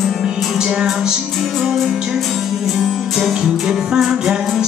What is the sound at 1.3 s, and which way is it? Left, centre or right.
Music, centre.